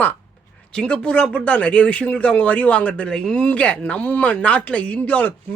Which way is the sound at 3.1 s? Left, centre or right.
Centre.